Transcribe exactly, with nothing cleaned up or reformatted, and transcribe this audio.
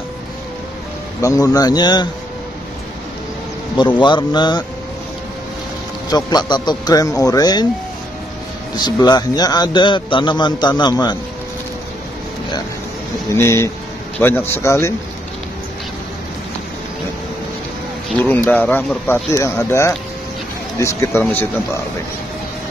Bangunannya berwarna coklat atau krem orange. Di sebelahnya ada tanaman-tanaman. Ya, ini banyak sekali ya, burung dara merpati yang ada di sekitar Masjid Tarawih.